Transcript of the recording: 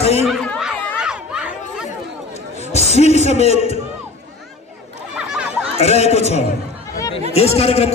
सिल समेत रहेको छ। यस कार्यक्रम।